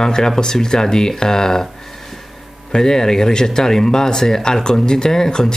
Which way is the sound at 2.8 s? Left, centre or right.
Centre.